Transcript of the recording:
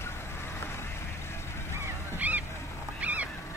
(no speech)